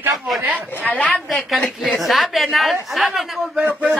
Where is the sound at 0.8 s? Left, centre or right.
Left.